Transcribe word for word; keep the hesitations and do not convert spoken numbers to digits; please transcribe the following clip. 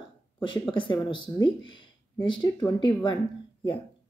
Question ఒక seven వస్తుంది. Next twenty one, yeah.